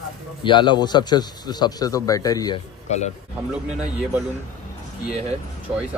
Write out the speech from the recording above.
ये वाला वो सबसे तो बेटर ही है कलर। हम लोग ने ना ये बलून किए हैं चॉइस।